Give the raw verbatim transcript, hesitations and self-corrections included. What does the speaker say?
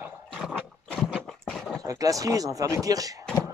Avec la cerise, on va faire du kirsch.